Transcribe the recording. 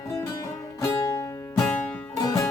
(no speech)